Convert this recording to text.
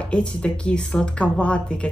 Эти такие сладковатые.